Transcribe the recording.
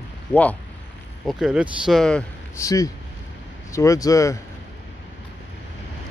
Wow. Okay, let's see towards.